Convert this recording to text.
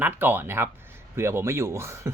นัดก่อนนะครับเผื่อผมไม่อยู่